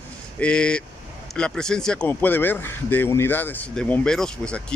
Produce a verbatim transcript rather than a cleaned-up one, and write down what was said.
Eh, la presencia, como puede ver, de unidades de bomberos, pues aquí.